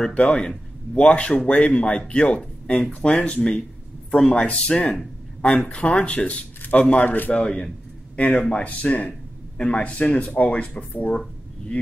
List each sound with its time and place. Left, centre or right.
0.1 s a man's voice: left
4.6 s speech: left
7.3 s a man's voice: centre
8.2 s speech: left